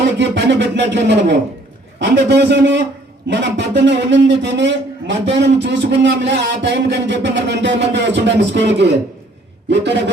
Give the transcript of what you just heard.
వాళ్ళకి పని పెట్టినట్లే మనము. అందుకోసము మనం పొద్దున్న ఉండింది తిని మధ్యాహ్నం చూసుకుందాంలే ఆ టైం కని చెప్పి మనం ఎంతో మంది వస్తుంటాం స్కూల్కి. ఇక్కడ.